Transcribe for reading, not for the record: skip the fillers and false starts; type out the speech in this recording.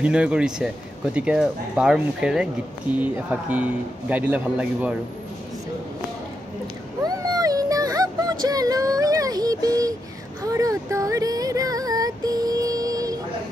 অভিনয় কৰিছে, গতিকে বাৰ মুখেৰে গীতটি এফাকি গাই দিলে ভাল লাগিব আৰু। মইনা পূজালৈ আহিবি শৰতৰে ৰাতি।